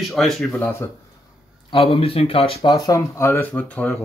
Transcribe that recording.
Ist euch überlassen. Aber wir sind gerade sparsam, alles wird teurer.